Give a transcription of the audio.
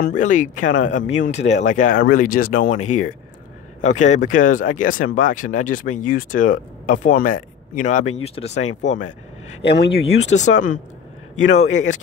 I'm really kind of immune to that. Like, I really just don't want to hear it. Okay, because I guess in boxing, I just been used to a format. You know, I've been used to the same format. And when you're used to something, you know, it's